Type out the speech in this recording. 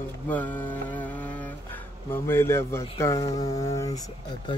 Maman, maman, elle est en vacances. Attends.